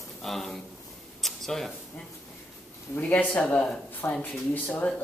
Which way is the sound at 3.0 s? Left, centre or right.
Left.